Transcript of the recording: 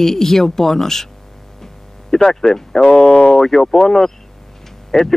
Γεωπόνος; Κοιτάξτε, ο γεωπόνος, έτσι.